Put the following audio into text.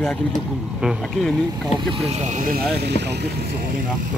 Hakin ke kundu. A ke ni kaw ke président xoore ŋa, a ya ga ni kaw ke xirisi xoore ŋa.